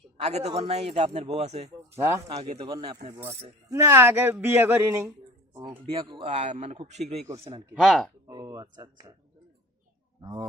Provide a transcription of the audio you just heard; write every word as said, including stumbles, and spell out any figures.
আগে তো কন্যাই যে আপনার বউ আছে? হ্যাঁ। আগে তো কন্যাই আপনার বউ আছে? না, আগে বিয়ে করিনি। ও, বিয়া আহ, মানে খুব শীঘ্রই করছেন আর কি। হ্যাঁ। ও আচ্ছা আচ্ছা। ও।